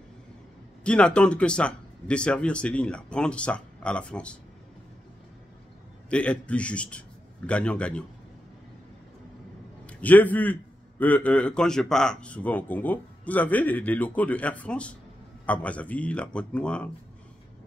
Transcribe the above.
Qui n'attendent que ça, desservir ces lignes-là, prendre ça à la France. Et être plus juste, gagnant-gagnant. J'ai vu, quand je pars souvent au Congo, vous avez les locaux de Air France à Brazzaville, à Pointe-Noire.